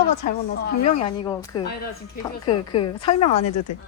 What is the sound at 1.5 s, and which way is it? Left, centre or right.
A woman's voice, centre.